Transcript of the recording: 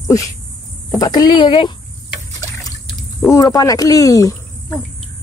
Uish, dapat keli ya, geng. Dapat anak keli.